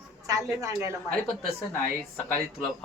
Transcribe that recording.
चालले सांगायला मला. अरे पण तसं नाही, सकाळी तुला.